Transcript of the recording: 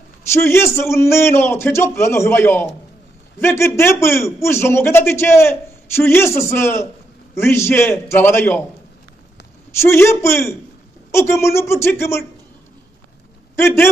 shuye sü unü no thejo pü no hüva yo. Ve küde pü u zhomo küta tüce, shuye süsü lüje trava ta yo. Shuye pü u kümünu pü thi küde.